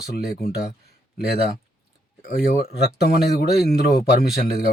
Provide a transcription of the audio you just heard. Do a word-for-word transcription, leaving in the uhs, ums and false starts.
లేకుండా లేదా రక్తం అనేది కూడా ఇందులో పర్మిషన్ లేదు.